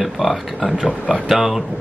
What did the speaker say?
It back and drop it back down.